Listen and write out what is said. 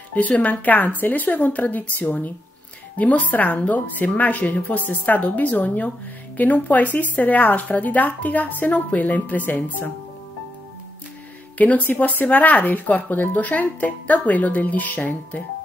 le sue mancanze, le sue contraddizioni, dimostrando, se mai ce ne fosse stato bisogno, che non può esistere altra didattica se non quella in presenza, che non si può separare il corpo del docente da quello del discente.